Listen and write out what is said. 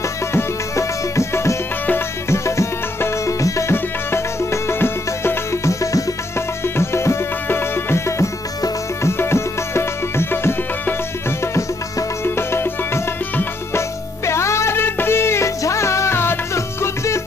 پیار دی جھا دکھ۔